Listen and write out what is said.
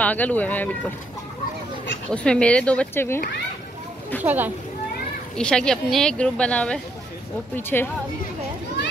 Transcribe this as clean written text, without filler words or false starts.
पागल हुए हैं बिल्कुल। उसमें मेरे दो बच्चे भी हैं। ईशा कहाँ है? ईशा की अपने एक ग्रुप बना हुआ है वो पीछे।